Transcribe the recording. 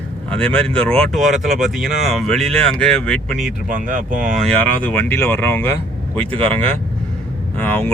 அதே மாதிரி இந்த ரோட்டு ஓரத்தில் பார்த்தீங்கன்னா வெளியில அங்கே வெயிட் பண்ணிக்கிட்டு இருப்பாங்க. அப்போ யாராவது வண்டியில் வர்றவங்க கொய்த்துக்காரங்க அவங்க.